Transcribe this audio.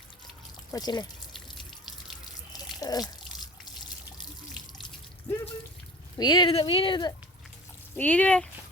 കൊച്ചിനെ. വീഴരുത്, വീഴരുത്, വീഴുവേ.